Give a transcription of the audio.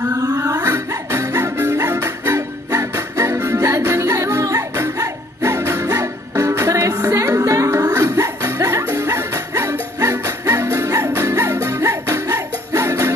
Ya Jenny llegó. Presente.